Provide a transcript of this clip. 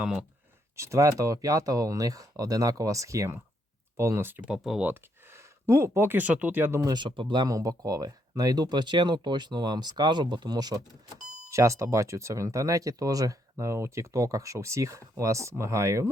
Четвертого, п'ятого у них одинакова схема. Повністю по проводці. Ну, поки що тут, я думаю, що проблема бокове. Найду причину, точно вам скажу, бо тому що часто бачу це в інтернеті теж, у тіктоках, що всіх у вас мигає.